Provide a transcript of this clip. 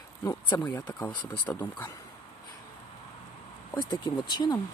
Ну, це моя така особиста думка. Ось таким от чином.